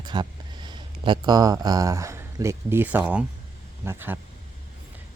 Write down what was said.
ครับ แล้วก็ เหล็ก D2 นะครับ